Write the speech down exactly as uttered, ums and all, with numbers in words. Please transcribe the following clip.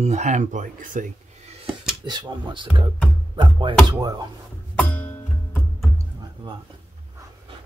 The handbrake thing. This one wants to go that way as well. Like that.